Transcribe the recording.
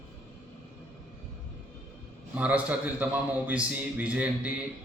महाराष्ट्रातील तमाम OBC, VJNT.